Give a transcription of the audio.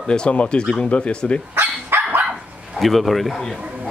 There's one Maltese giving birth yesterday. Give birth already? Yeah.